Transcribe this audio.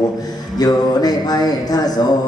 อยู่ในไพทะโส